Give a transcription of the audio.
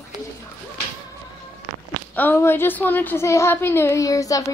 I just wanted to say Happy New Year's, everybody.